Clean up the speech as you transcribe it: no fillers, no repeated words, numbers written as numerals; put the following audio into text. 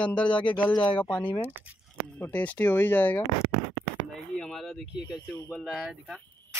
अंदर जाके गल जाएगा पानी में तो टेस्टी हो ही जाएगा। मैगी हमारा देखिए कैसे उबल रहा है, दिखा।